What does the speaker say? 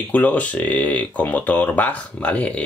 Vehículos con motor VAG, ¿vale?